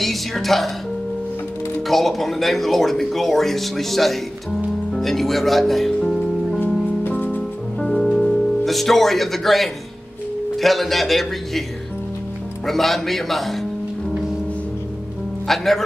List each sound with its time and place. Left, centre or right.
0.0 s speech: centre
1.9 s speech: centre
7.1 s music: left
7.8 s music: centre
10.6 s speech: centre
12.6 s speech: centre
15.4 s speech: centre